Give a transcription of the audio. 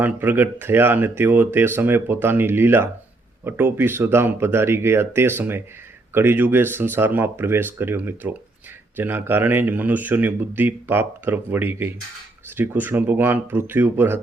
પ્રગટ થયા અને તેઓ તે સમયે પોતાની લીલા અટોપી સ્વધામ પધારી ગયા. તે સમયે કળિયુગે સંસારમાં પ્રવેશ કર્યો મિત્રો, જેના કારણે જ મનુષ્યોની બુદ્ધિ પાપ તરફ વળી ગઈ. શ્રી કૃષ્ણ ભગવાન પૃથ્વી ઉપર.